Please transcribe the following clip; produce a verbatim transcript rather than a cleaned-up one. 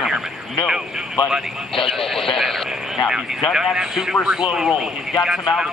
Nobody does it better. Now, he's done that super slow roll. He's got some altitude.